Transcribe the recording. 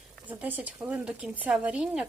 За 10 хвилин до кінця варіння.